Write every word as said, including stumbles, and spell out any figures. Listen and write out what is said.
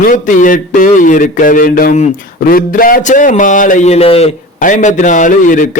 நூத்தி எட்டு இருக்க வேண்டும். ருத்ராட்ச மாலையிலே ஐம்பத்தி நாலு இருக்க.